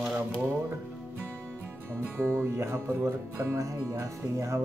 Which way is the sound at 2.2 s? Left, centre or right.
Right.